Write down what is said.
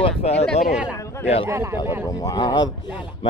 فضروري. يلا هذا أبو معاذ.